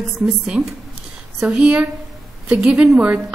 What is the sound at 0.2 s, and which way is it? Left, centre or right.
A woman's voice, centre.